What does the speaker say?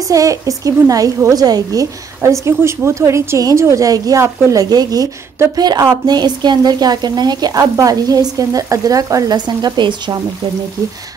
से इसकी भुनाई हो जाएगी और इसकी खुशबू थोड़ी चेंज हो जाएगी, आपको लगेगी, तो फिर आपने इसके अंदर क्या करना है कि अब बारी है इसके अंदर अदरक और लहसुन का पेस्ट शामिल करने की।